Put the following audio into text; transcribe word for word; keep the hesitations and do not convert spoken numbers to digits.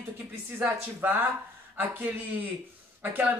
Que precisa ativar aquele, aquela